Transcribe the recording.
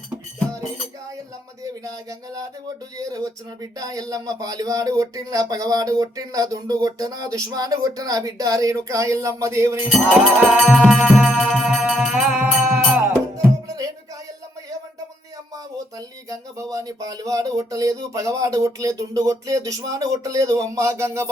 బిడ్డ రేణుకా ఎల్లమ్మ దేవి నా గంగలాది ఒడ్డు చేర వచ్చిన బిడ్డ ఎల్లమ్మ పాలివాడు కొట్టిండా పగవాడు కొట్టిండా దుండు కొట్టనా దుష్మాను కొట్టనా బిడ్డ రేణుకా ఎల్లమ్మ దేవుని. రేణుకా ఎల్లమ్మ ఏమంట ఉంది అమ్మా ఓ తల్లి గంగ భవాని పాలివాడు కొట్టలేదు, పగవాడు కొట్టలేదు, దుండు కొట్టలేదు, దుష్మాను కొట్టలేదు అమ్మా గంగ.